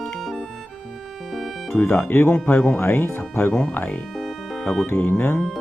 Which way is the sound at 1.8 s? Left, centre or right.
Left.